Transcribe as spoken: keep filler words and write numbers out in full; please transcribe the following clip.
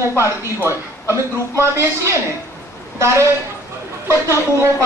પાડતી હોય. અમે ગ્રુપમાં બેસીએ ને ત્યારે બધા બૂમો.